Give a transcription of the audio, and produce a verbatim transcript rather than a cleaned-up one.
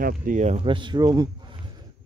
Have the uh, restroom.